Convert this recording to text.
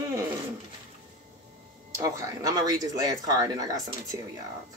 Okay, I'm going to read this last card and I got something to tell y'all.